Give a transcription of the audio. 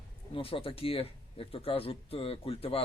Ну що такі, як то кажуть, культиватори.